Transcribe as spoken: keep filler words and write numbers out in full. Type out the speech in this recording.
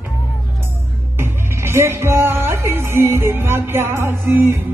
Des magazines.